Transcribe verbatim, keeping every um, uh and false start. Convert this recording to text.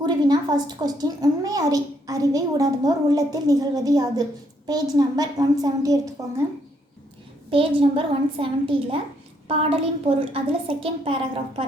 குருவினா first question, உண்மை அறி அறிவை உணர்ந்தோர் உள்ளத்தில் நிகழ்வது யாது? Page number one seventy எடுத்துக்கோங்க. Page number one செவன்ட்டியில் பாடலின் பொருள், அதில் செகண்ட் பேராகிராஃப் பாருங்கள்.